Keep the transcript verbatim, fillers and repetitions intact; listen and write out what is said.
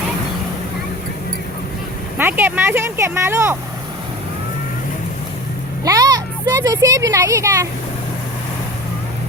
มาเก็บมาช่วยกันเก็บมาลูก แล้วเสื้อชูชีพอยู่ไหนอีกอะ